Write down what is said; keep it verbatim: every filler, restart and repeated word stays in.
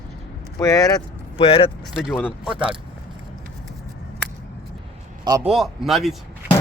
Перед, перед стадіоном. Отак. Або навіть.